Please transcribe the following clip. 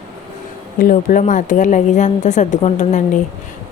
ఈ లోపల మా అత్తగారు లగేజ్ అంతా సర్దుకుంటుందండి.